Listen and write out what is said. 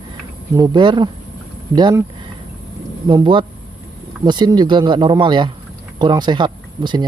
Meluber dan membuat mesin juga nggak normal ya, kurang sehat mesinnya.